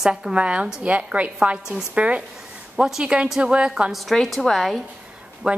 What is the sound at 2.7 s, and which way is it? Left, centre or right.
Speech, centre.